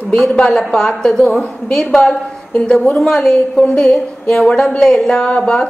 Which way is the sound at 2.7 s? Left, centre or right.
Left.